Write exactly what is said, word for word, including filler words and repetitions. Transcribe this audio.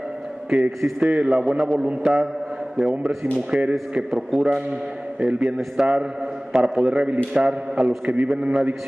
Que existe la buena voluntad de hombres y mujeres que procuran el bienestar para poder rehabilitar a los que viven en adicción.